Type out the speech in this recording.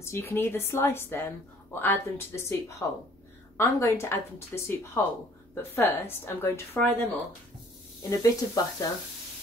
You can either slice them or add them to the soup whole. I'm going to add them to the soup whole, but first I'm going to fry them off in a bit of butter.